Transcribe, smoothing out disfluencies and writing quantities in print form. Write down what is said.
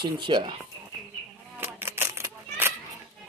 Siya.